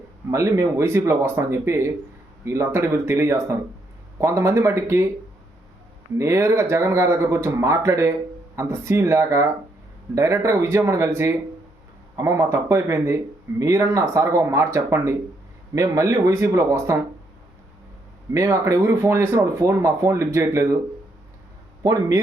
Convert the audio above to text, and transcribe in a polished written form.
మళ్ళీ మేము వైసీపీలోకి వస్తామని చెప్పి వీళ్ళంతటి వీళ్ళు తెలియజేస్తున్నారు. కొంతమంది మటుకి నేరుగా జగన్ గారి దగ్గరకు వచ్చి మాట్లాడే అంత సీన్ లేక డైరెక్ట్గా విజయమ్మని కలిసి, అమ్మ మా తప్పు అయిపోయింది, మీరన్నా సార్కు ఒక మాట చెప్పండి, మేము మళ్ళీ వైసీపీలోకి వస్తాం, మేము అక్కడ ఎవరికి ఫోన్ చేసినా వాళ్ళు మా ఫోన్ లిఫ్ట్ చేయట్లేదు, పోనీ మీరు.